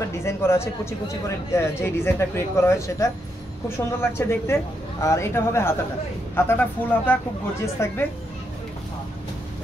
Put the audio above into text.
Design করা আছে, কুচি কুচি করে যে ডিজাইনটা ক্রিয়েট করা হয় সেটা খুব সুন্দর লাগছে দেখতে। আর এটা হবে হাতাটা, হাতাটা ফুল হাতা, খুব গর্জিয়াস থাকবে।